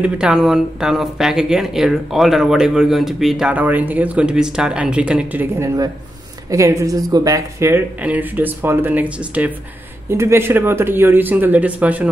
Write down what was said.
To be turn on, turn off back again. Your all data, whatever going to be data or anything, is going to be start and reconnected again. And again, you just go back here and you should just follow the next step. You need to make sure about that you are using the latest version.